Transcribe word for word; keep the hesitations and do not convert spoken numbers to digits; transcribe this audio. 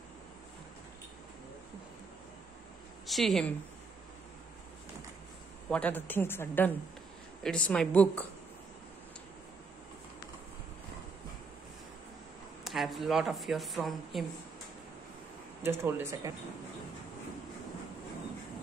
See him. What are the things are done? It is my book. I have a lot of fear from him. Just hold a second.